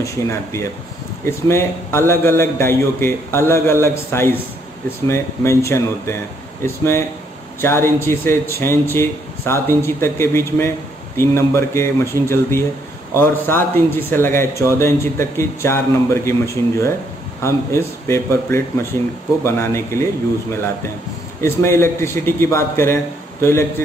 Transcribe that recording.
Machine आती है। इसमें अलग अलग डाइयों के अलग अलग साइज़ इसमें मेंशन होते हैं। इसमें 4 इंची से 6 इंची, 7 इंची तक के बीच में 3 नंबर के मशीन चलती है और 7 इंची से लगाए 14 इंची तक की 4 नंबर की मशीन जो है हम इस paper plate machine को बनाने के लिए यूज़ में लाते हैं। इसमें इलेक्ट्रिसिटी की बात करें तो इलेक्ट्रिसिटी।